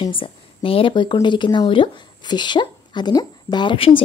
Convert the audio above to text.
നേരെ പോയിക്കൊണ്ടിരിക്കുന്ന ഒരു ഫിഷ് അതിന് ഡയറക്ഷൻ.